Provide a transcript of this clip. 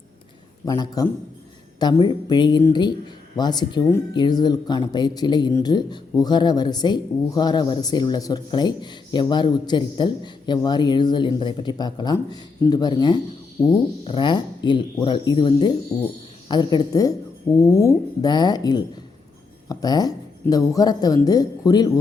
வணக்கம். தமிழ் பிழையின்றி வாசிக்கவும் எழுதுதலுக்கான பயிற்சியில் இன்று உகர வரிசை, ஊகார வரிசையில் உள்ள சொற்களை எவ்வாறு உச்சரித்தல், எவ்வாறு எழுதுதல் என்பதை பற்றி பார்க்கலாம். இன்று பாருங்கள், உ ர இல் உரல், இது வந்து உ. அதற்கடுத்து ஊ த இல். அப்போ இந்த உகரத்தை வந்து குறில்.